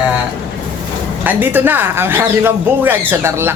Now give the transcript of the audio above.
Andito na ang hari ng bungag sa Tarlac.